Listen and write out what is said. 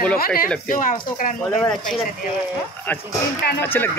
बोलो, कैसे लगती है? જો આ છોકરાને अच्छी लगती है। अच्छी लगती।